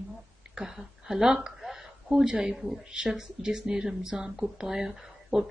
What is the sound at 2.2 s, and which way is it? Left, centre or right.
Speech, right.